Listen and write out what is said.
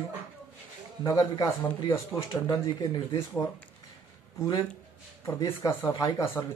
नगर विकास मंत्री आशुतोष टंडन जी के निर्देश पर पूरे प्रदेश का सफाई का सर्वे।